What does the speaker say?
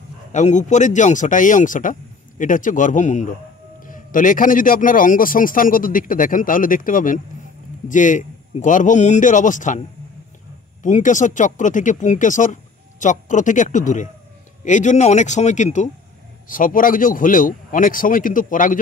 এবং উপরের যে অংশটা, এই অংশটা, এটা হচ্ছে গর্ভমুণ্ড। তাহলে এখানে যদি আপনারা অঙ্গসংস্থানগত দিকটা দেখেন তাহলে দেখতে পাবেন যে গর্ভমুণ্ডের অবস্থান পুংকেশর চক্র থেকে একটু দূরে। এই জন্য অনেক সময় কিন্তু স্বপরাগযোগ হলেও অনেক সময় কিন্তু পরাগযোগ।